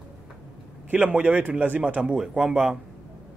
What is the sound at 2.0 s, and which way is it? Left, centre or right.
Speech, right.